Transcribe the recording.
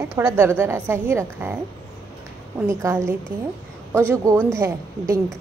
थोड़ा दरदरा सा ही रखा है, वो निकाल लेते हैं। और जो गोंद है डिंक,